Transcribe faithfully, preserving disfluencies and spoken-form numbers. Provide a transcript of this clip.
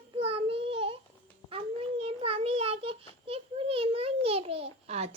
আমি আমি নেবো, আমি আগে এরপরে নেবে। আচ্ছা।